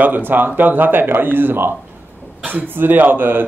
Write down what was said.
标准差，标准差代表意义是什么？是资料的。